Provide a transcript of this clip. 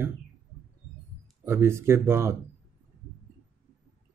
अब इसके बाद।